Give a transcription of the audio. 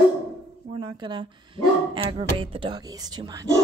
We're not gonna aggravate the doggies too much.